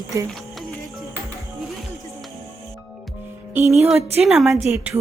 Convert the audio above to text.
ইনি হচ্ছেন আমার জেঠু।